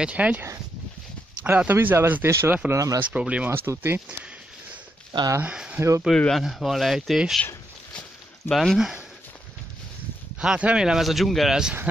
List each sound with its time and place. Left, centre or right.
0.0 s speech: centre
1.4 s speech: right
2.2 s speech: right
2.7 s speech: right
3.0 s speech: centre
3.4 s speech: right
5.4 s speech: centre
5.8 s speech: right
6.1 s speech: centre
6.4 s speech: centre
8.5 s speech: centre
10.4 s speech: centre